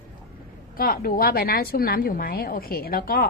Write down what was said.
ก็ดูว่าใบหน้าชุ่มน้ำอยู่ไหมโอเค แล้วก็